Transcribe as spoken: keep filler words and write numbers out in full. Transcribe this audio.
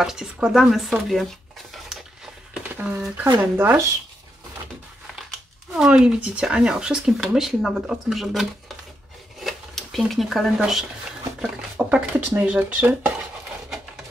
Zobaczcie, składamy sobie kalendarz. No i widzicie, Ania o wszystkim pomyśli, nawet o tym, żeby pięknie kalendarz o praktycznej rzeczy.